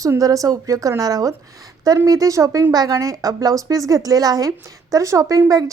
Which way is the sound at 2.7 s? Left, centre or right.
Right.